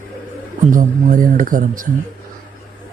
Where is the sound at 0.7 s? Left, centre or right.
Right.